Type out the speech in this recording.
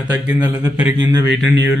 తగ్గిందా లేదా పెరిగిందా, వీటిని.